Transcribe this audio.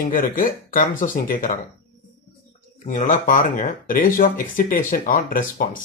இங்க இருக்கு, current source இங்க கேட்கறாங்க. நீங்க நல்லா பாருங்க, ratio of excitation on response.